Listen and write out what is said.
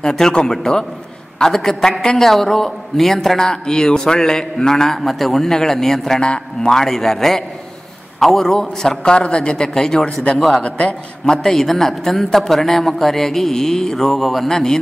ತಿಳ್ಕೊಂಬಿಟ್ಟು ಅದಕ್ಕೆ ತಕ್ಕಂಗೆ ಅವರು ನಿಯಂತ್ರಣ, ಈ ಸೊಳ್ಳೆ, ನೊಣ ಮತ್ತು ಉಣ್ಣೆಗಳ ನಿಯಂತ್ರಣ ಮಾಡಿದರೆ ಅವರು ಸರ್ಕಾರದ ಜೊತೆ ಕೈ ಜೋಡಿಸಿದಂಗೂ ಆಗುತ್ತೆ. ಮತ್ತು ಇದನ್ನು ಅತ್ಯಂತ ಪರಿಣಾಮಕಾರಿಯಾಗಿ ಈ ರೋಗವನ್ನು.